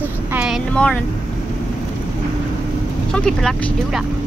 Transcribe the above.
In the morning. Some people actually do that.